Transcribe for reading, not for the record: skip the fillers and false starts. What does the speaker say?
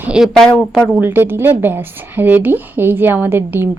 এপার ওপার উল্টে দিলে ব্যাস রেডি। এই যে আমাদের ডিম।